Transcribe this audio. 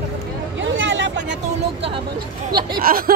Yun nga lang, pag natulog ka habang live.